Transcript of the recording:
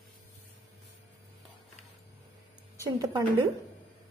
చింతపండు.